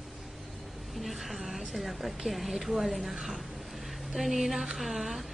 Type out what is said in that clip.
นี่นะคะ เสร็จแล้วก็เกลี่ยให้ทั่วเลยนะคะ ตัวนี้นะคะ